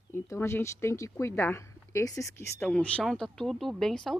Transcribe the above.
Então a gente tem que cuidar. Esses que estão no chão, tá tudo bem saudável.